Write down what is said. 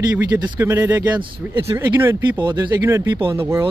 We get discriminated against. It's ignorant people. There's ignorant people in the world.